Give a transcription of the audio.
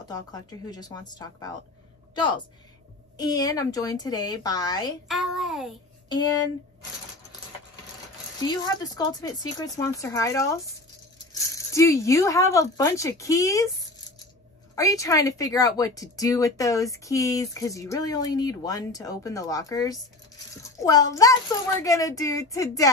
Doll collector who just wants to talk about dolls. And I'm joined today by LA. And do you have the Skulltimate Secrets Monster High dolls? Do you have a bunch of keys? Are you trying to figure out what to do with those keys? Because you really only need one to open the lockers. Well, that's what we're gonna do today.